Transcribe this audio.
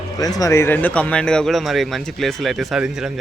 Friends మరి ఈ రెండు కంబైన్డ్గా కూడా మరి మంచి ప్లేసులు అయితే సాధించడం.